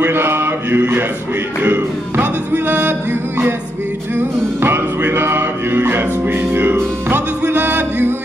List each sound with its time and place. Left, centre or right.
0.0 s mantra: right
1.6 s music: right